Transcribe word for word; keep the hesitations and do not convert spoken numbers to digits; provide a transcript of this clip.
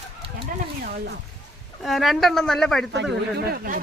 ആ, രണ്ടെണ്ണം നല്ല പഴുത്തത് വീണിട്ടുണ്ട്.